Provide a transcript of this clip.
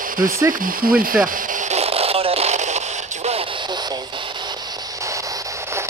Je sais que vous pouvez le faire.